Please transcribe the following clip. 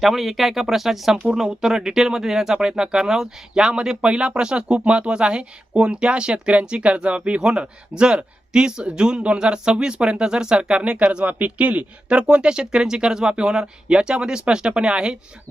त्यामुळे एका एका प्रश्नाची संपूर्ण उत्तर डिटेलमध्ये देण्याचा प्रयत्न करणार आहोत. यामध्ये पहिला प्रश्न खूप महत्त्वाचा आहे, कोणत्या शेतकऱ्यांची कर्जमाफी होणार? जर 30 जून 2026 पर्यंत जर सरकारने कर्जमाफी केली तर कोणत्या शेतकऱ्यांची कर्जमाफी होणार? याच्यामध्ये स्पष्टपणे आहे.